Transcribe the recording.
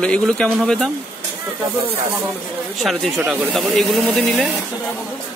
এগুলো কেমন হবে দাম? 350 টাকা করে। তারপর এগুলোর মধ্যে নিলে?